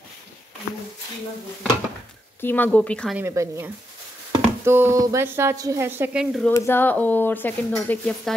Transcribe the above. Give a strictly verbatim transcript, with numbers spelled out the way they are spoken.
कीमा गोभी खाने में बनी है। तो बस आज है सेकंड रोज़ा और सेकंड रोज़े की अफ्तारी।